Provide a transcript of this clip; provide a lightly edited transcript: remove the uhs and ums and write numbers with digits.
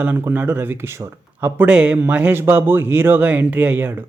అనుకున్నాడు రవికిషోర్. అప్పుడే మహేష్ బాబు హీరోగా ఎంట్రీ అయ్యాడు.